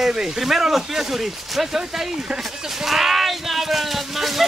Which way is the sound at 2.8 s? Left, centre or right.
Centre.